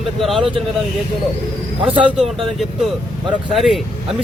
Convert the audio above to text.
అంబేద్కర్ ఆలోచన విధానం ఈ దేశంలో కొనసాగుతూ ఉంటుందని చెప్తూ మరొకసారి అమిత్.